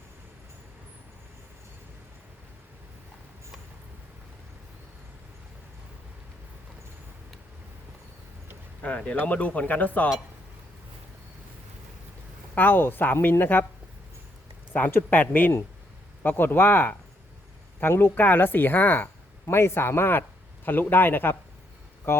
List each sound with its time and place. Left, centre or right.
8.8 s speech: left
12.5 s speech: left
14.7 s speech: left
19.5 s speech: left